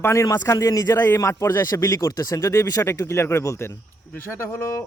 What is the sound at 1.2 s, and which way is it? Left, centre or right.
Speech, left.